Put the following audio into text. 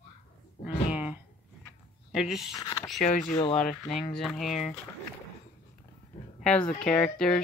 Yeah. It just shows you a lot of things in here. Has the characters.